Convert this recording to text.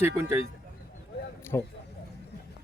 39. हो.